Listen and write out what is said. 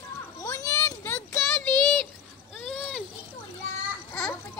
Monyet dekat. Itulah.